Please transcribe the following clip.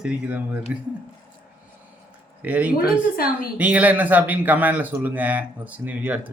சிரிக்குதான் பாருங்க. சரிங்க ஃப்ரெண்ட்ஸ், முழுங்கு சாமி. நீங்களாம் என்ன சாப்பிட்டீங்கன்னு கமெண்டில் சொல்லுங்கள். ஒரு சின்ன வீடியோ அடுத்து.